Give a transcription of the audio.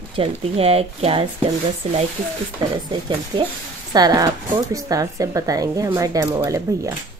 चलती है, क्या इसके अंदर सिलाई किस किस तरह से चलती है, सारा आपको विस्तार से बताएंगे हमारे डेमो वाले भैया।